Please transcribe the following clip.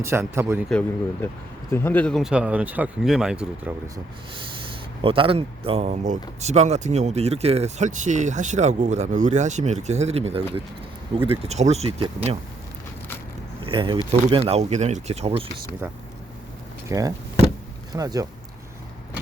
않다 보니까 여기는 그런데, 하여튼 현대자동차는 차가 굉장히 많이 들어오더라고요. 그래서 다른 뭐 지방 같은 경우도 이렇게 설치하시라고 그다음에 의뢰하시면 이렇게 해드립니다. 근데 여기도 이렇게 접을 수 있게끔요. 예, 여기 도로변에 나오게 되면 이렇게 접을 수 있습니다. 이렇게 편하죠.